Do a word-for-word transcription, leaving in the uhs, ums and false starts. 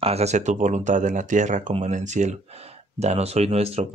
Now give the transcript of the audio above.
Hágase tu voluntad en la tierra como en el cielo. Danos hoy nuestro